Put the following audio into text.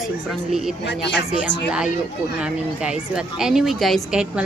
Sobrang liit na niya kasi ang layo po namin, guys. But anyway guys, kahit